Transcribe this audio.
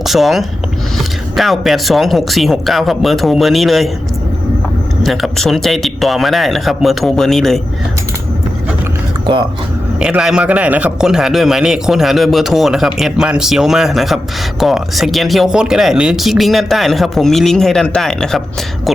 2 982 6469 ครับเบอร์โทรเบอร์นี้เลย นะครับสนใจติดต่อมาได้นะครับ เบอร์โทรเบอร์นี้เลย ก็ add ไลน์มาก็ได้นะครับ ค้นหาด้วยหมายเลขค้นหาด้วยเบอร์โทรนะครับ add บ้านเขียวมานะครับ ก็สแกน QR code ก็ได้หรือคลิกลิงก์ด้านใต้นะครับ ผมมีลิงก์ให้ด้านใต้นะครับกด